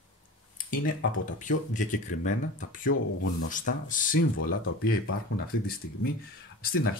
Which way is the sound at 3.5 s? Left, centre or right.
Left.